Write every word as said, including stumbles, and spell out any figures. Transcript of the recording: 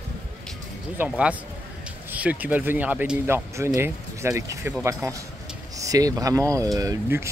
Je vous embrasse. Ceux qui veulent venir à Benidorm, venez. Vous allez kiffer vos vacances. C'est vraiment euh, luxe.